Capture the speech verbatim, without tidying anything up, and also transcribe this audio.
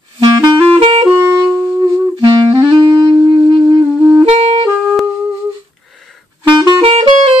(no speech)